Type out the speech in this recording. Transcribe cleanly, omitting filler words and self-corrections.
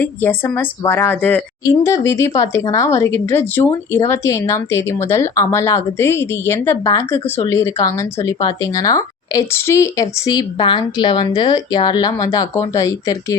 SMS வராது. இந்த விதி பார்த்திங்கன்னா வருகின்ற ஜூன் 25ஆம் தேதி முதல் அமலாகுது. இது எந்த பேங்க்குக்கு சொல்லியிருக்காங்கன்னு சொல்லி பார்த்தீங்கன்னா, HDFC பேங்க்கில் வந்து யாரெல்லாம் வந்து அக்கௌண்ட் வைத்திருக்கிறீர்கள்.